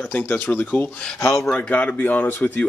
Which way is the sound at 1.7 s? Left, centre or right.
Left.